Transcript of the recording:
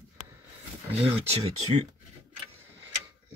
Vous voyez, vous tirez dessus.